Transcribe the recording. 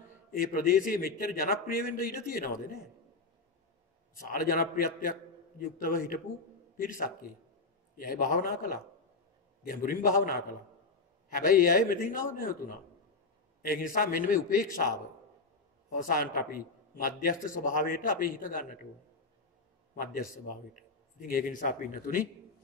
ඒ ප්‍රදේශයේ මෙච්චර ජනප්‍රිය වෙන්න ඉඩ තියෙනවද නෑ? විශාල ජනප්‍රියත්වයක් යුක්තව හිටපු පිරිසක් ඒ. ඒ අය භාවනා කළා. ගැඹුරින් භාවනා කළා. හැබැයි ඒ අය මෙතනින් නැවතුණා. ඒක නිසා මෙන්න මේ උපේක්ෂාව අවසානට අපි මධ්‍යස්ථ ස්වභාවයට අපේ හිත ගන්නට ඕනේ. මධ්‍යස්ථ ස්වභාවයට. ඉතින් ඒක නිසා පින්නතුනි.